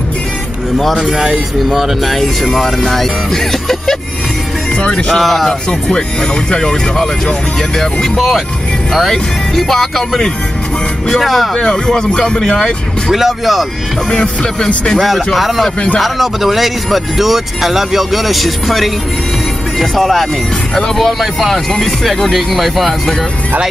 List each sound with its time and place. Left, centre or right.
0.9 s speech: centre
2.0 s speech: centre
4.8 s music: left
5.1 s speech: centre
9.1 s speech: centre
11.5 s speech: centre
13.1 s speech: centre
14.1 s music: left
15.0 s speech: centre